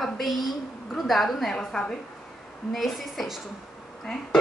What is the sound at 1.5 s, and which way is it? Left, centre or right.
Dishes, centre.